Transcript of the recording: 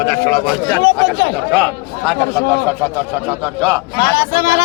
1650, 1700, 1700, 1700।